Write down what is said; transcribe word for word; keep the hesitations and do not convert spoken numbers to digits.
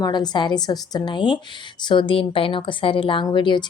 Model saris వస్తున్నాయి. So దీనిపైన ఒకసారి లాంగ్ వీడియో.